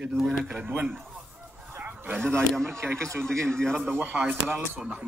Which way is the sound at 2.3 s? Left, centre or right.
Centre.